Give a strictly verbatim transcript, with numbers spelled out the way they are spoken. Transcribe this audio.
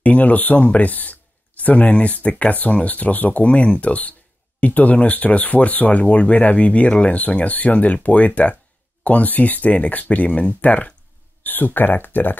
Y no los hombres son en este caso nuestros documentos, y todo nuestro esfuerzo al volver a vivir la ensoñación del poeta consiste en experimentar su carácter.